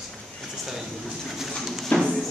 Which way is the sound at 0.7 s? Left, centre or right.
Centre.